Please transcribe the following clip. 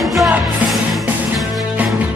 Drops.